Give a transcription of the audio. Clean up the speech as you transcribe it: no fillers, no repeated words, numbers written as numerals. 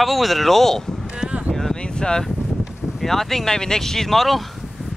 Trouble with it at all. Yeah. You know what I mean? So, you know, I think maybe next year's model.